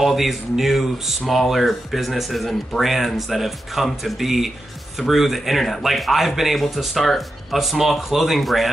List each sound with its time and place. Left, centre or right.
0.0 s speech: centre